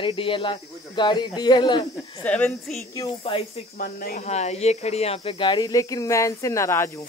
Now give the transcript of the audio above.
DLR गाड़ी DLR 7CQ5619। हाँ ये खड़ी है यहाँ पे गाड़ी, लेकिन मैं इनसे नाराज हूँ।